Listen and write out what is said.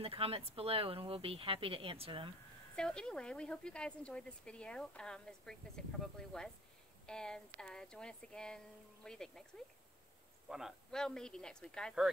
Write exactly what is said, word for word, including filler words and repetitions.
In the comments below, and we'll be happy to answer them. So anyway, we hope you guys enjoyed this video, um, as brief as it probably was. And uh, join us again, what do you think, next week? Why not? Well, maybe next week, guys. Hurricane.